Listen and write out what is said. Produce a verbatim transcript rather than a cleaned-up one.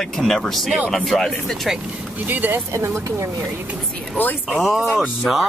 I can never see it when I'm No, this is, driving. This is the trick. You do this and then look in your mirror. You can see it. Well, at least maybe, Oh, nice.